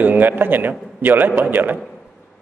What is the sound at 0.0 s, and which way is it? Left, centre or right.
A man's voice, right.